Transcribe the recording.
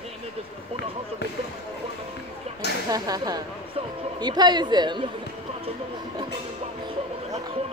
You pose him.